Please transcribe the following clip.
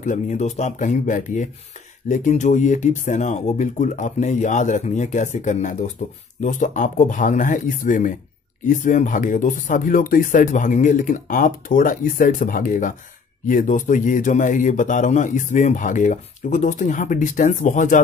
मतलब नहीं है दोस्तों, आप कहीं भी बैठिए, लेकिन जो ये टिप्स है ना वो बिल्कुल आपने याद रखनी है कैसे करना है दोस्तों। दोस्तों आपको भागना है इस वे में, इस वे में भागेगा दोस्तों। सभी लोग तो इस साइड से भागेंगे, लेकिन आप थोड़ा इस साइड से भागेगा। ये दोस्तों ये जो मैं ये बता रहा हूँ ना, इस वे में भागेगा, क्योंकि दोस्तों यहाँ पे डिस्टेंस बहुत ज्यादा।